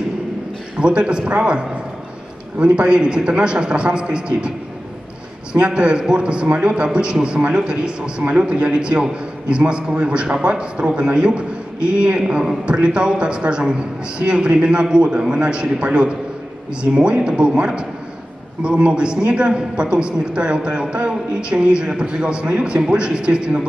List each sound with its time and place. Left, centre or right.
0.7 s a man's voice: centre
5.5 s a man's voice: right